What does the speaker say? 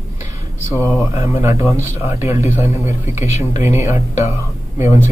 So I'm an advanced RTL design and verification trainee at Maven.